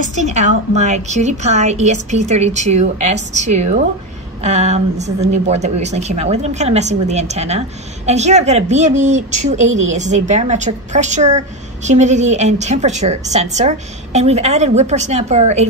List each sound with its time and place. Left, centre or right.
0.1 s a woman's voice: right